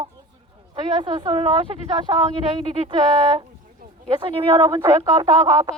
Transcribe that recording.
주 예수 슬러 시지자 샹이 레인이디제. 예수님이 여러분 죄값 다 갚아.